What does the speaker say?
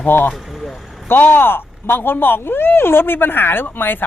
พอ ก็บางคนบอกรถมีปัญหาหรือไม่